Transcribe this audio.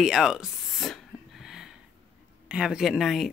Else. Have a good night.